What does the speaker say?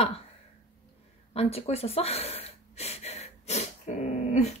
안 찍고 있었어?